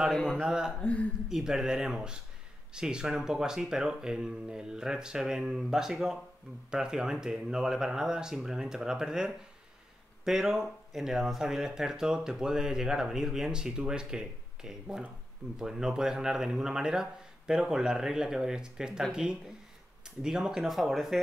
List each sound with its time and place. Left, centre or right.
0.4 s speech: centre
0.7 s speech: left
1.3 s speech: centre
20.2 s speech: centre